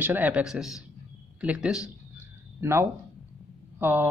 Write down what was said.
App access. Click this. Now.